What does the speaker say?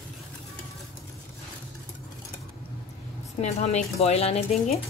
इसमें अब हम एक बॉयल आने देंगे।